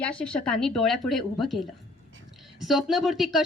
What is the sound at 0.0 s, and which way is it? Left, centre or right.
A woman's voice, centre.